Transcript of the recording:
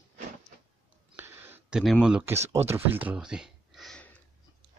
Tenemos lo que es otro filtro de